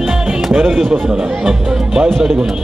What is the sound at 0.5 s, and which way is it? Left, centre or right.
Speech, centre.